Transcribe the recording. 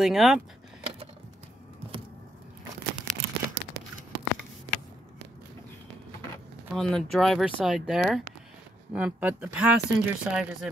Up on the driver's side there, but the passenger side is in